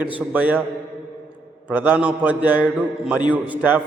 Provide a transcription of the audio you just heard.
సుబ్బయ్య, ప్రధానోపాధ్యాయుడు మరియు స్టాఫ్.